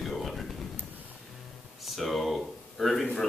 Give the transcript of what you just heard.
Go underneath. So Irving Berlin.